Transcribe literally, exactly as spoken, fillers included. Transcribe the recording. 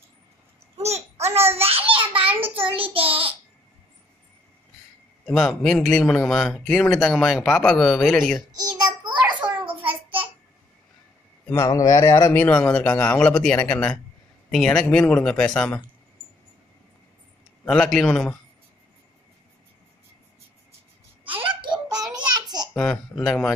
நீ உன்னோட வேலையை பாருன்னு சொல்லிட்டேன். ஏம்மா மீன் க்ளீன் பண்ணுங்கம்மா, க்ளீன் பண்ணி தாங்கம்மா, எங்கள் பாப்பாவுக்கு வெயில் அடிக்குது. இத போட சொல்லுங்க ஃபர்ஸ்ட். ஏம்மா அவங்க வேறு யாரோ மீன் வாங்க வந்திருக்காங்க, அவங்கள பற்றி எனக்கு என்ன? நீங்கள் எனக்கு மீன் கொடுங்க பேசாமல். நல்லா க்ளீன் பண்ணுங்கம்மா. நல்லா கிளீன் பண்ணியாச்சு. ஆ இந்தாங்கம்மா.